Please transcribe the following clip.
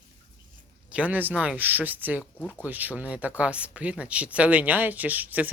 Я не знаю, що з цією куркою, що в неї така спина, чи це линяє, чи це.